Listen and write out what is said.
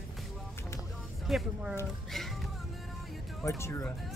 Camping World. What's your